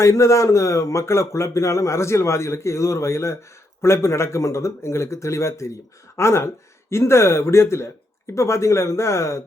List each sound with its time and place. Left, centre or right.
0.0 s speech: left